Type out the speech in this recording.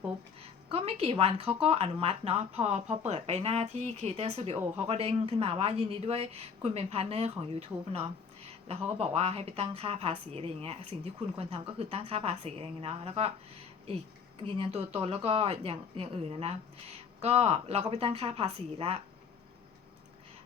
ปุ๊บ ก็ไม่กี่วันเขาก็อนุมัติเนาะพอเปิดไปหน้าที่ Creator Studio เขาก็เด้งขึ้นมาว่ายินดีด้วยคุณเป็น partner ของ YouTube เนาะ แล้วเขาก็บอกว่าให้ไปตั้งค่าภาษีอะไรอย่างเงี้ยสิ่งที่คุณควรทำก็คือตั้งค่าภาษีอะไรอย่างเงี้ยเนาะแล้วก็ อีกยืนยันตัวตนแล้วก็อย่างอื่นนะ ก็เราก็ไปตั้งค่าภาษีละ